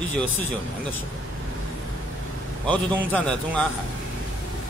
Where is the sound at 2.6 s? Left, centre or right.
Centre.